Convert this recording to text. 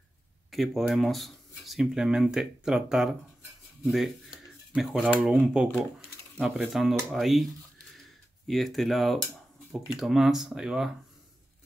Que podemos simplemente tratar de mejorarlo un poco apretando ahí y de este lado un poquito más, ahí va.